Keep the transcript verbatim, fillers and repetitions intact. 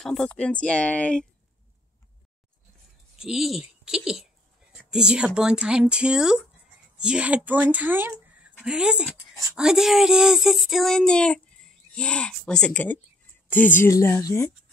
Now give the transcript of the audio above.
Compost bins, yay! Gee, Kiki, did you have bone time too? You had bone time? Where is it? Oh, there it is. It's still in there. Yeah. Was it good? Did you love it?